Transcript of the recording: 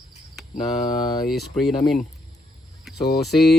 Na i-spray namin. So si